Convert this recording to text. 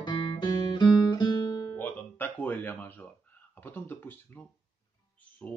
Вот он такой ля мажор. А потом, допустим, ну, соль.